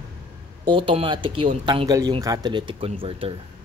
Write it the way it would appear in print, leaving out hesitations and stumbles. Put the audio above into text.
Automatic yun, tanggal yung catalytic converter.